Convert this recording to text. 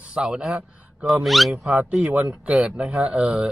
เสาร์นะฮะก็มีปาร์ตี้วันเกิดนะฮะ